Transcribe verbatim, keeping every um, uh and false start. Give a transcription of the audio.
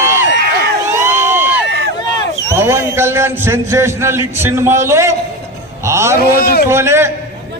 Pawan Kalyan sensational hit సినిమాలో ఆ రోజుట్లోనే.